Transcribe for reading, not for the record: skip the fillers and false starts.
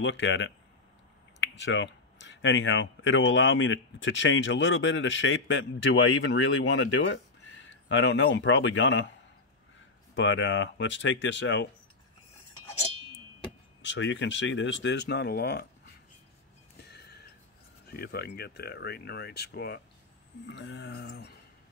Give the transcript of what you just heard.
Looked at it. So anyhow, it'll allow me to change a little bit of the shape. But do I even really want to do it? I don't know. I'm probably gonna. But let's take this out so you can see this. There's not a lot. See if I can get that right in the right spot. No.